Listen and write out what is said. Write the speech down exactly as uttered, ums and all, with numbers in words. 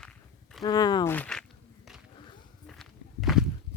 อ้าว